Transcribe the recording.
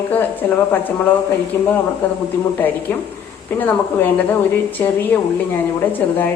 ചിലപ്പോൾ പച്ചമുളക് കഴിക്കുമ്പോൾ അവർക്കത് ബുദ്ധിമുട്ടായിരിക്കും. പിന്നെ നമുക്ക് വേണ്ടത് ഒരു ചെറിയ ഉള്ളി ഞാനിവിടെ ചെറുതായിട്ട്